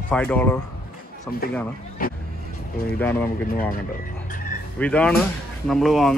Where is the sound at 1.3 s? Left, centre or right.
Left.